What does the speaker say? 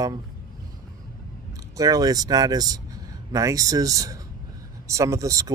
Clearly it's not as nice as some of the schools.